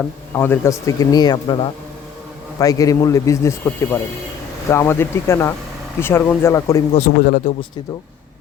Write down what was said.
আমাদের কাছ থেকে নিয়ে আপনারা পাইকারি মূল্যে বিজনেস করতে পারেন। তো আমাদের ঠিকানা কিশোরগঞ্জ জেলা, করিমগঞ্জ উপজেলাতে অবস্থিত।